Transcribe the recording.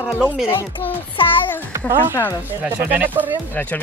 Ralón, mire. Estoy cansado. ¿Estás cansado? La Chol viene corriendo. La Chol.